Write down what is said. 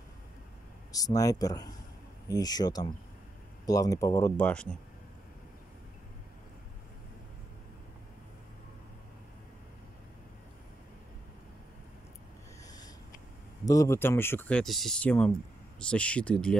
Снайпер и еще там плавный поворот башни. Была бы там еще какая-то система защиты для